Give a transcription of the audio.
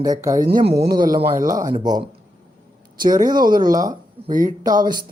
കഴിഞ്ഞ 3 കൊല്ലമായുള്ള അനുഭവം. ചെറിയ തോതിലുള്ള വീട്ടാവശ്യത്തിന്.